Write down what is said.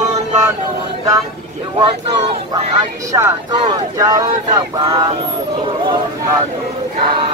Ńlá ló ń dá ìwọ tó pa Aisha tó já ó dàgbà, oró ńlá ló ń dá.